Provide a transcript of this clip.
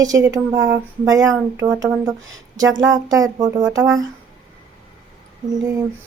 ಈಚೆಗೆ ತುಂಬಾ ಭಯ ಉಂಟು ಅಥವಾ ಒಂದು ಜಗಳ ಆಗ್ತಾ ಇರ್ಬೋದು ಅಥವಾ ಇಲ್ಲಿ.